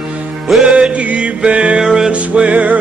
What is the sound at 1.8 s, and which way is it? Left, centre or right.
Music, centre.